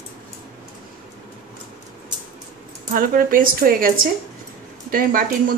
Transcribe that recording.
ভালো করে পেস্ট হয়ে গেছে। এটা আমি বাটির মধ্যে।